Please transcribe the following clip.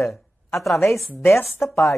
Através desta página.